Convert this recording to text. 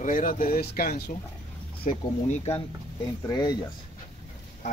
Barreras de descanso se comunican entre ellas.